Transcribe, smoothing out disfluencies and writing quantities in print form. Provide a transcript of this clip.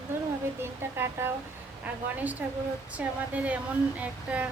সুন্দরভাবে দিনটা কাটাও। আর গণেশ ঠাকুর হচ্ছে আমাদের এমন একটা।